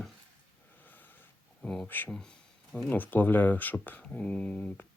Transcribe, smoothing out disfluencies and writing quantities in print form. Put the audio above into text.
В общем, ну, вплавляю, щоб.